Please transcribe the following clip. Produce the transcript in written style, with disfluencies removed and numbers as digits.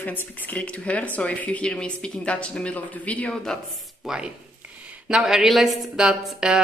Speaks Greek to her, so if you hear me speaking Dutch in the middle of the video, that's why. Now I realized that